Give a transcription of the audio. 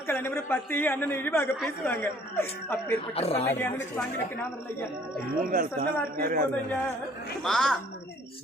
மக்கள் அனைவரும் பத்தி அண்ணனை இழிவாக பேசுவாங்க. அப்பேற்பட்ட சொல்லை அண்ணனுக்கு வாங்கி வைக்க நான் வரல ஐயா. சொன்ன வார்த்தையே போதும் ஐயா. அம்மா.